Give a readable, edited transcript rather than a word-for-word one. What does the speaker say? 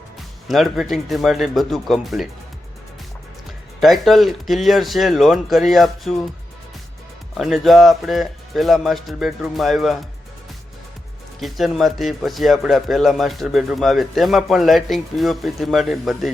નળ ફિટિંગથી માંડી બધું complete. Title clear છે, લોન કરી આપશું. અને જો આ આપણે પહેલાં માસ્ટર બેડરૂમમાં આવ્યા કિચનમાંથી, પછી આપણે આ પહેલાં માસ્ટર બેડરૂમમાં આવીએ, તેમાં પણ લાઇટિંગ, પીઓપીથી માંડી બધી.